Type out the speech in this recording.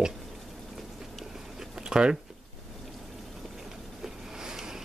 Okay.